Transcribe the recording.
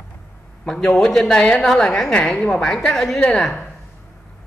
Mặc dù ở trên đây nó là ngắn hạn nhưng mà bản chất ở dưới đây nè.